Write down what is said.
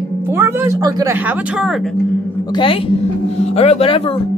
Four of us are gonna have a turn, okay? Alright, whatever.